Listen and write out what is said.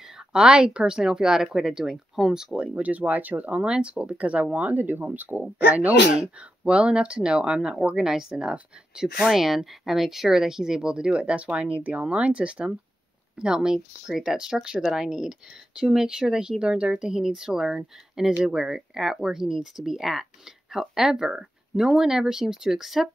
I personally don't feel adequate at doing homeschooling, which is why I chose online school, because I wanted to do homeschool, but I know me well enough to know I'm not organized enough to plan and make sure that he's able to do it. That's why I need the online system to help me create that structure that I need to make sure that he learns everything he needs to learn and is aware at where he needs to be at. However, no one ever seems to accept